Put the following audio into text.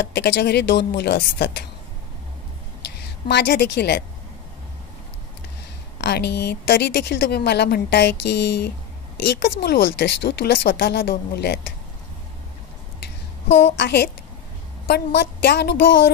प्रत्येकाच्या घरी दोन मुलं असतात, माझ्या देखील आहेत. आणि तरी देखील तुम्ही मला म्हणताय की एकच मूल बोलतेस तू, तुला स्वतःला दोन मुलं आहेत. हो आहेत, पण मग त्या अनुभवावरून.